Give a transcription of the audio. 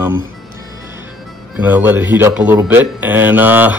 Gonna let it heat up a little bit and